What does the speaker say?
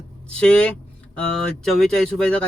744 रुपयाचा.